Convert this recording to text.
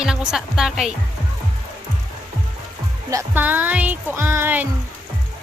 Ilang usa ta kay wala tay kuan.